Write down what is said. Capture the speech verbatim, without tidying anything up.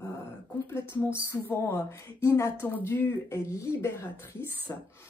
euh, complètement souvent euh, inattendues et libératrices.